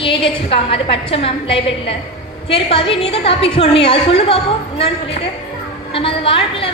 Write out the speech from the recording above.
எழுதி வச்சிருக்காங்க. அது படிச்சேன் மேம் லைப்ரரியில். சரி பவி, நீ தான் டாபிக் சொன்னீ, அது சொல்லு பார்ப்போம் என்னன்னு சொல்லிட்டு. நமது வாழ்க்கையில்.